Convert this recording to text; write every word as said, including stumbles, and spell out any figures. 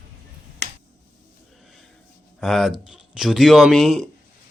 হ্যাঁ, যদিও আমি।